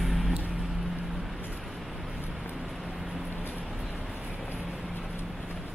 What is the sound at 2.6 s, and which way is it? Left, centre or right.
Vehicle, centre.